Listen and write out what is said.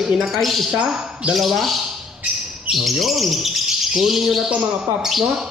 Inakay, isa, dalawa. No, yun. Kunin nyo na to mga paps, no?